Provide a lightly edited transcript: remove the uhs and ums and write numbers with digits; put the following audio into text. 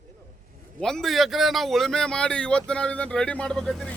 1 ಎಕರೆ ನಾವು ಉಳುಮೆ ಮಾಡಿ ಇವತ್ತು ನಾವು ಇದನ್ನು ರೆಡಿ ಮಾಡ್ಬೇಕಂತೀರಿ.